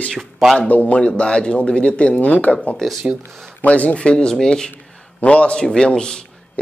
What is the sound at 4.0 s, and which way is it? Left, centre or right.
Speech, centre.